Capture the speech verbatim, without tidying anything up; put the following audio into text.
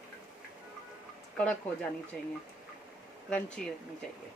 कड़क हो जानी चाहिए, क्रंची रखनी चाहिए।